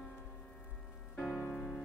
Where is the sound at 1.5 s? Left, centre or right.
Centre.